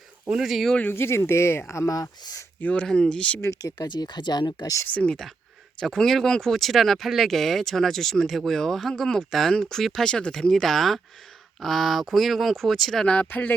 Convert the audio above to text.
오늘이 6월 6일인데 아마 6월 한 20일께까지 가지 않을까 싶습니다. 자, 010-9571-84개 전화 주시면 되고요. 황금목단 구입하셔도 됩니다. 아, 010-9571-84.